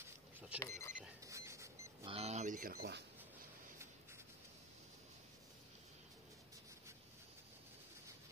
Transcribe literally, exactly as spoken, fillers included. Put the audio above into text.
Sta acceso, cos'è? Ah, vedi che era qua.